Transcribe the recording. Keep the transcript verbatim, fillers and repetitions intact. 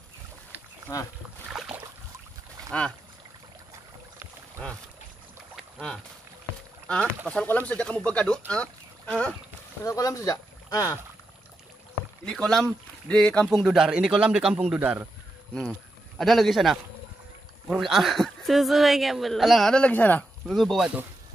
Ah. Ah. Ah. Ah. Ah, pasal kolam saja kamu bergaduh. Ah. Ah. Pasal kolam saja. Ah. Ini kolam di Kampung Dudar. Ini kolam di Kampung Dudar. Hmm. Ada lagi sana. Ah. Susu lagi belum. Alang, ada lagi sana. Tunggu bawah tu.